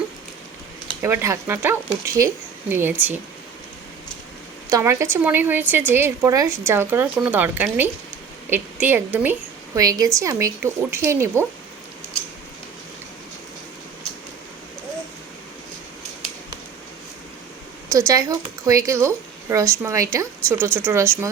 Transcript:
এবার ঢাকনাটা উঠিয়ে নিয়েছি। তো আমার কাছে মনে হয়েছে যে এরপর আর জাল করার কোনো দরকার নেই, এটি একদমই হয়ে গেছে। আমি একটু উঠিয়ে নিব। তো যাই হোক, হয়ে গেল রসমালাইটা, ছোট ছোট রসমালাই।